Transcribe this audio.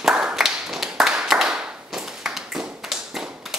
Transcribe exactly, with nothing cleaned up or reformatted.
(no speech)